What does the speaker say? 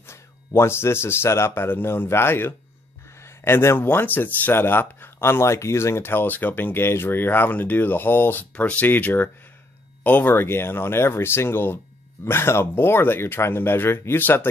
Once this is set up at a known value, and then once it's set up, unlike using a telescoping gauge where you're having to do the whole procedure over again on every single bore that you're trying to measure, you set the